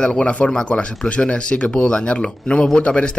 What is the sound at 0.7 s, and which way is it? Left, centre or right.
Speech, left.